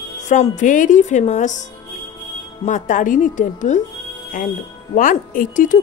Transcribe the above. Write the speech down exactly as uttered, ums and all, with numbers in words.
From very famous Ma Tarini temple and one eighty-two.